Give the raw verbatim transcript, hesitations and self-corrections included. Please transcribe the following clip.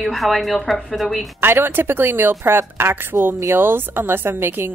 You how I meal prep for the week. I don't typically meal prep actual meals unless I'm making